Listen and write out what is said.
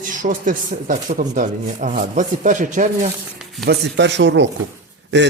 6, так, що там далі? Ні, ага, 21 червня 21 року.